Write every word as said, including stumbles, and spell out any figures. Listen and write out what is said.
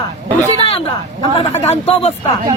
খুশি নাই আমরা, আমরা আগান্ত অবস্থা।